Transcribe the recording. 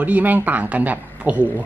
ดี้แม่งต่างกันแบบ โอ้โห